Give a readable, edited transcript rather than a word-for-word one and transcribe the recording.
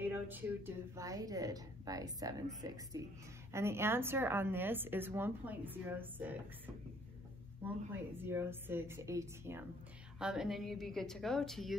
802 divided by 760. And the answer on this is 1.06 ATM. And then you'd be good to go to use.